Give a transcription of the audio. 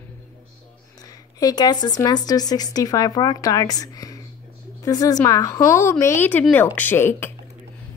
Hey guys, it's Master65 Rock Dogs. This is my homemade milkshake.